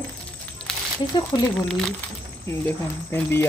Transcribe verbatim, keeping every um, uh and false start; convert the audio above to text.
कैसे खुली गोलू? देखो कहीं दिया।